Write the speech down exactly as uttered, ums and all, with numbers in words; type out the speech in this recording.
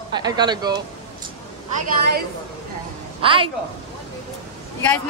I, I gotta go. Hi guys. Hi. You guys.